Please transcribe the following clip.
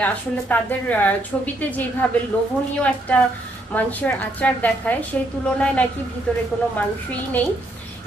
আসলে তাদের ছবিতে যেভাবে লোভনীয় একটা মাংসের আচার দেখায়, সেই তুলনায় নাকি ভিতরে কোনো মাংসই নেই।